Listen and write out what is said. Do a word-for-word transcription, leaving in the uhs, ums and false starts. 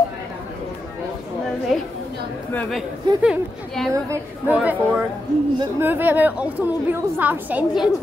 Movie. Movie. Movie. Movie. Four. M- movie about automobiles that are sentient.